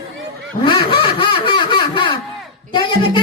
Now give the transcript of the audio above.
ฮ่าฮ่าฮ่าฮ่าฮ่าฮ่า เจ้าอย่าไปใก